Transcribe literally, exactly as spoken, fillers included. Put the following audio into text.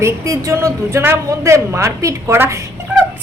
ব্যক্তির জন্য দুজনার মধ্যে মারপিট করা, এগুলো।